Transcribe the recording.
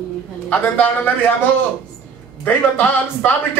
അതെന്താണെന്നറിയാമോ? ദൈവത്താൽ സ്ഥാപിക്ക.